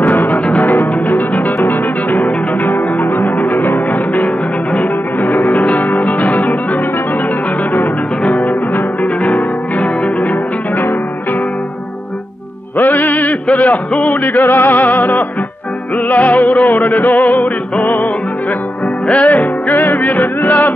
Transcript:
Se viste de azul y grana la aurora en el horizonte, es que viene la